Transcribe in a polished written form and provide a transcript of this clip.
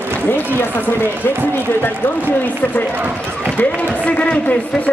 明治安田生命 J2 リーグ第41節 JX グループスペシャル。